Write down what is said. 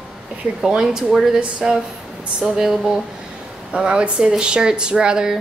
If you're going to order this stuff, it's still available. I would say the shirts rather